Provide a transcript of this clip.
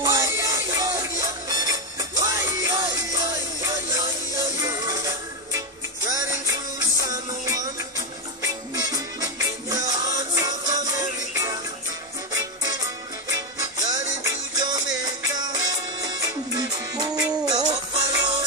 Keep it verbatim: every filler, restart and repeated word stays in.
Riding through San Juan in the arms of America, riding to Jamaica, the Buffalo.